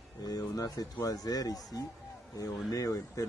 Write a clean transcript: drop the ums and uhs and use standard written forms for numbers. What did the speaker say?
Et on a fait 3 heures ici et on est un peu.